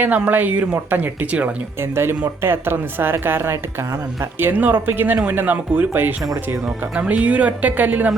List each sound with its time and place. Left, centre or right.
0.0 s a woman's voice: right
1.8 s a woman's voice: right